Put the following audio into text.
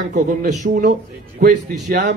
Con nessuno, questi siamo.